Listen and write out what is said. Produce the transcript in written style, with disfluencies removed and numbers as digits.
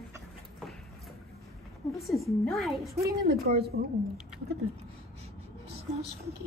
Well, this is nice. What do you mean the guards? Oh, look at the. It's not squeaky.